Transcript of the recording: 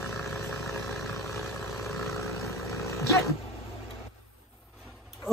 Get.